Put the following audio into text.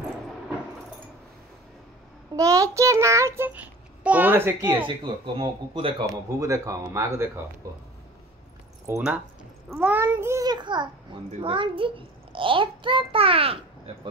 କହୁନା ସେ କିଏ? ସେ କୁହ, ମୋ କୁକୁ ଦେଖ, ମୋ ଭୁକୁ ଦେଖ, ମୋ ମାକୁ ଦେଖ, କୁହ, କହୁନା। ମନ୍ଦିର ଦେଖ। ମନ୍ଦିର। ମନ୍ଦିର।